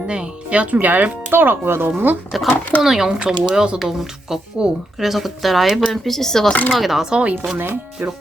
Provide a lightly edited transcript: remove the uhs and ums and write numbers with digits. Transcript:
얘가 좀 얇더라고요, 너무. 근데 카포는 0.5여서 너무 두껍고, 그래서 그때 라이브 앤 피시스가 생각이 나서 이번에 이렇게.